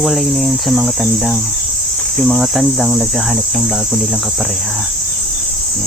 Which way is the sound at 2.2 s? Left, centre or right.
Centre.